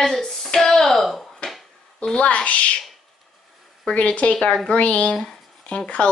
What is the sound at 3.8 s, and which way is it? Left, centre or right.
A woman's voice, left.